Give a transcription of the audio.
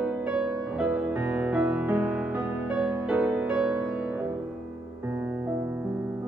(no speech)